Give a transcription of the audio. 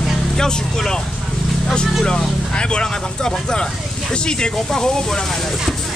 夭寿骨咯，夭寿骨咯，哎，无人爱，旁走旁走啦。彼四块500块，我无人爱来。